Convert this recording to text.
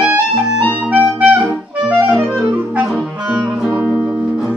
(no speech)